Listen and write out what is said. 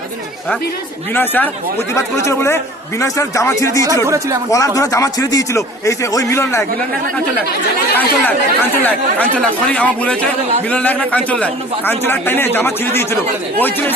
হ্যাঁ? বিনয় স্যার প্রতিবাদ করেছিল বলে বিনয় স্যার জামা ছেড়ে দিয়েছিল, কলার ধরে জামা ছেড়ে দিয়েছিল। এই যে ওই মিলন নায়ক, মিলন নায়ক না কাঞ্চন নায়ক, কাঞ্চন নায়ক, কাঞ্চন নায়ক, কাঞ্চন নায়ক, সরি আমার ভুল হয়েছে, মিলন নায়ক না কাঞ্চন নায়ক, কাঞ্চন নায়ক টাইনে জামা ছেড়ে দিয়েছিল, ওই জন্য।